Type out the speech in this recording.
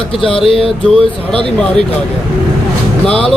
تک جا رہے آ، جو اس ہڑھاں دی مار ہیٹھ آ گیا۔ نال۔